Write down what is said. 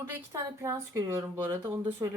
Burada iki tane prens görüyorum bu arada. Onu da